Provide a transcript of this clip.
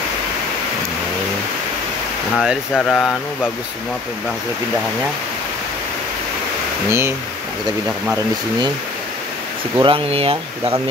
Nah, ini. Nah, ini secara anu bagus semua hasil pindahannya. Ini kita pindah kemarin di sini. Si kurang ini ya, kita akan.